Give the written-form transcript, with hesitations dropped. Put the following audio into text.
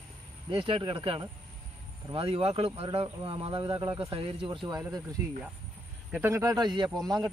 വേസ്റ്റായിട്ട് കിടക്കുകയാണ്. പരമാവധി യുവാക്കളും അവരുടെ മാതാപിതാക്കളൊക്കെ സഹകരിച്ച് കുറച്ച് വയലൊക്കെ കൃഷി ചെയ്യുക. ഘട്ടം ഘട്ടമായിട്ടാണ് ചെയ്യുക. അപ്പോൾ ഒന്നാം ഘട്ടം.